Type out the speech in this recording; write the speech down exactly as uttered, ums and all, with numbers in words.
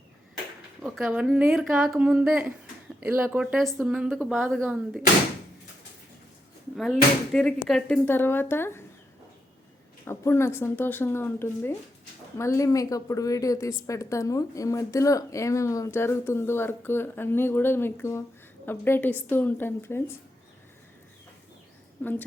ఒక one year కాకముందే ఇలా కొట్టేస్తున్నందుకు బాధగా ఉంది. మళ్ళీ తిరిగి కట్టిన తర్వాత అప్పుడు నాకు సంతోషంగా ఉంటుంది. మళ్ళీ మీకు అప్పుడు వీడియో తీసి పెడతాను. ఈ మధ్యలో ఏమేమి జరుగుతుందో వర్క్ అన్నీ కూడా మీకు అప్డేట్ ఇస్తూ ఉంటాను ఫ్రెండ్స్. మన.